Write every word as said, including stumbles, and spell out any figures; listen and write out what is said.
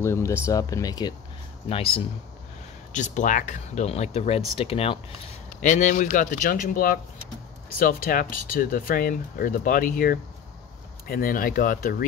Loom this up and make it nice and just black. Don't like the red sticking out. And then we've got the junction block self-tapped to the frame or the body here. And then I got the